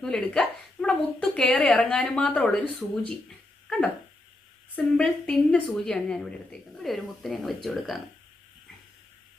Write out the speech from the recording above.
നൂലെടുക്കുക. നമ്മുടെ മുത്ത് കയറി ഇറങ്ങാനും മാത്രമുള്ളൊരു സൂചി കണ്ടോ, സിമ്പിൾ തിന്ന സൂചിയാണ് ഞാനിവിടെ എടുത്തേക്കുന്നത്. ഇവിടെ ഒരു മുത്തിനെ അങ്ങ് വെച്ച് കൊടുക്കാന്ന്.